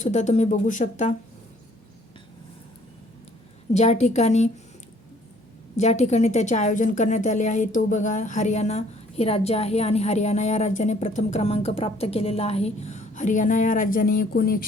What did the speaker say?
सुद्धा तुम्ही बघू शकता. ज्या ठिकाणी त्याचे आयोजन करण्यात आले आहे तो बघा, हरियाणा हे राज्य आहे आणि हरियाणा या राज्याने प्रथम क्रमांक प्राप्त केलेला आहे. हरियाणा या राज्याने एकूण